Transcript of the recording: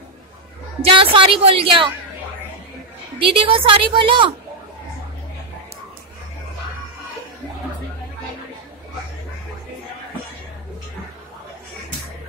जाओ सॉरी बोल के आओ, दीदी को सॉरी बोलो।